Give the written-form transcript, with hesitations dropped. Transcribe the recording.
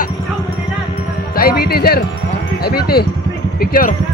Sa IBT, sir. IBT. Picture.